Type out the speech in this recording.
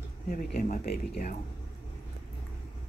There we go, my baby girl.